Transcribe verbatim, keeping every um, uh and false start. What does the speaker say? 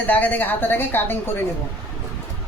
দাগে দাগে হাতাটাকে কাটিং করে নেব।